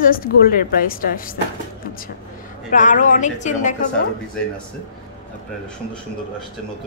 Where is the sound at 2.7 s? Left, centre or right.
Left.